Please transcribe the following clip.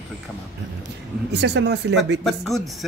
Will come out. Isa sa mga celebrities. But good.